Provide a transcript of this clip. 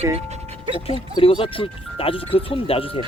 오케이. 그리고서 줄 놔주세요. 그 손 놔주세요.